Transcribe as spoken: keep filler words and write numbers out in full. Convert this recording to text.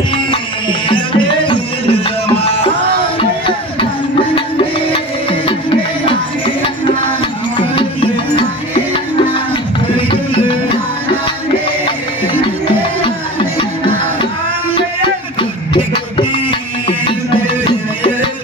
கொத்தி கொத்தி.